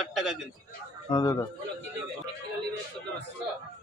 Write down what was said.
টাকা কিন্তু। হ্যাঁ দাদা।